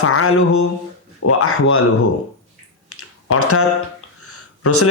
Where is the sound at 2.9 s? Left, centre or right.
Left.